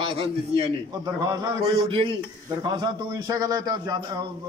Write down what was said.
درخواستاں دتیاں نیں۔ اوہ درخواستاں کوئی اٹھی نہیں۔ درخواستاں توں اسے گلے تے